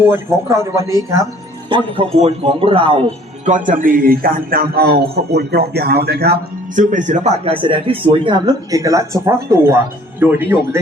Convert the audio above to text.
วนของเราในวันนี้ครับ ต้นขบวนของเราก็จะมีการนำเอาขบวนกลองยาวนะครับ ซึ่งเป็นศิลปะการแสดงที่สวยงามและเอกลักษณ์เฉพาะตัว โดยนิยมเล่น